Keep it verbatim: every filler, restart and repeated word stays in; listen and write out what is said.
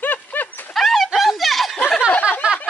I felt it!